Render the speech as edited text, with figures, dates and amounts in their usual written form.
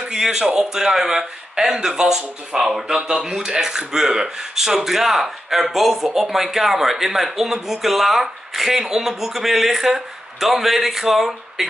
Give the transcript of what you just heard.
Hier zo op te ruimen en de was op te vouwen. Dat moet echt gebeuren. Zodra er boven op mijn kamer in mijn onderbroekenla geen onderbroeken meer liggen, dan weet ik gewoon, ik